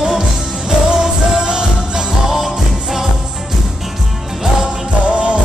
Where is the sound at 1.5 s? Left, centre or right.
Right.